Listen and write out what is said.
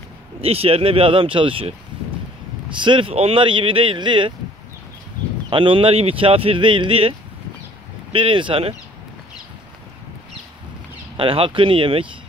İş yerinde bir adam çalışıyor. Sırf onlar gibi değil diye, hani onlar gibi kafir değil diye bir insanı hani hakkını yemek.